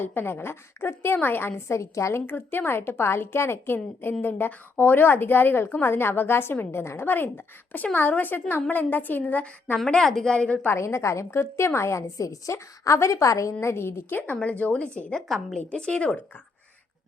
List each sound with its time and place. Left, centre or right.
0.0 s a woman's voice: left
2.2 s a woman's voice: left
9.7 s a woman's voice: centre
10.3 s a woman's voice: centre
10.7 s a woman's voice: left
14.6 s a woman's voice: left
15.1 s a woman's voice: centre
15.5 s a woman's voice: centre